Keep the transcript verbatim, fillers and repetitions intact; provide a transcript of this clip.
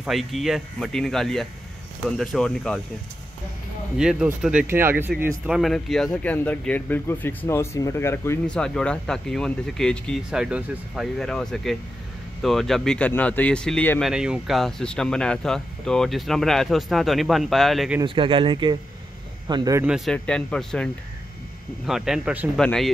सफाई की है, मट्टी निकाली है, तो अंदर से और निकालते हैं। ये दोस्तों देखें आगे से कि इस तरह मैंने किया था कि अंदर गेट बिल्कुल फिक्स ना हो, सीमेंट वगैरह कोई नहीं साथ जोड़ा, ताकि यूँ अंदर से केज की साइडों से सफाई वगैरह हो सके। तो जब भी करना होता है, इसीलिए मैंने यूँ का सिस्टम बनाया था। तो जिस तरह बनाया था उस तरह तो नहीं बन पाया, लेकिन उसका कह लें कि हंड्रेड में से टेन परसेंट, हाँ टेन परसेंट बना ही।